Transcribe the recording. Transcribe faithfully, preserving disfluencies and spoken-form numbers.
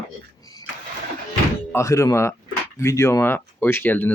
Ahırıma, videoma hoş geldiniz.